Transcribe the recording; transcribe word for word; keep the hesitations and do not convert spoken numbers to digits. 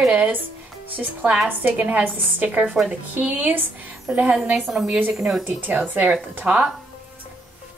It is. It's just plastic and has the sticker for the keys, but it has nice little music note details there at the top.